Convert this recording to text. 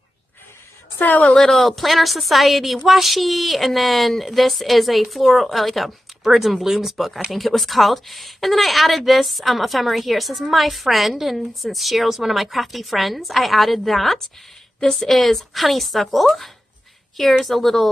So a little Planner Society washi, and then this is a floral, like a Birds and Blooms book, I think it was called. And then I added this ephemera here. It says, my friend, and since Cheryl's one of my crafty friends, I added that. This is honeysuckle. Here's a little